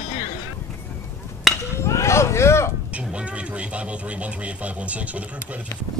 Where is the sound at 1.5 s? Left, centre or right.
Centre.